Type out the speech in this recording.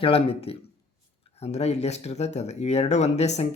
ಕೆಳಮಿತಿ ಅಂದ್ರೆ ಇಲ್ಲಿ ಎಷ್ಟು ಇರ್ತೈತೆ ಅದು. ಇವೆರಡು ಒಂದೇ ಸಂಖ್ಯೆ.